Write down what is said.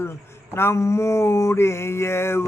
நம்முடைய.